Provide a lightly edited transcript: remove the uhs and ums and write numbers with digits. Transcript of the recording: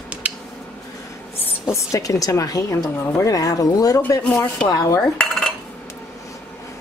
Still sticking to my hand a little. We're going to add a little bit more flour.